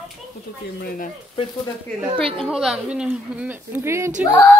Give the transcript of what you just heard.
Futet ti mrena. Prit futet Kela. Prit, hold on, vini. Ngrihen çik.